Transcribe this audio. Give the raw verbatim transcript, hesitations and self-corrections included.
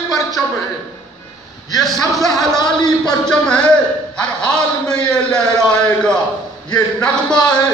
परचम है, ये सब्ज़ हलाली परचम है, हर हाल में ये लहराएगा, ये नगमा है।